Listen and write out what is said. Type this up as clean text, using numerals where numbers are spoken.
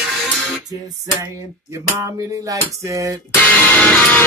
Just saying, your mom really likes it.